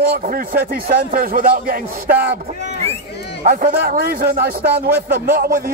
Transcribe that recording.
Walk through city centres without getting stabbed. And for that reason, I stand with them, not with